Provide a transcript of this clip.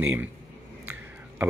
Nehmen. Aber.